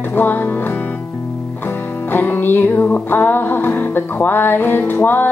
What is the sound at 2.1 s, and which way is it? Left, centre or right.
Music, left.